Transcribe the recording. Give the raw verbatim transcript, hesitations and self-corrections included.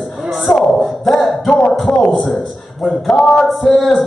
So that door closes. When God says